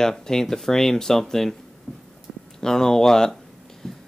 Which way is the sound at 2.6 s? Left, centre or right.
Centre.